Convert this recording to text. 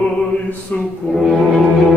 Suko.